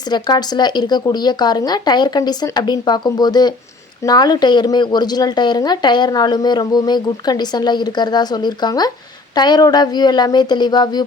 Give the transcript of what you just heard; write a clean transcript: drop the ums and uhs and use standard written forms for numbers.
ரெக்கார்ட்ஸில் இருக்கக்கூடிய காருங்க. Tyre condition அப்படின்னு பார்க்கும்போது நாலு டயருமே ஒரிஜினல் டயருங்க. டயர் நாலுமே ரொம்பவுமே குட் கண்டிஷனில் இருக்கிறதா சொல்லியிருக்காங்க. டயரோட வியூ எல்லாமே தெளிவாக வியூ.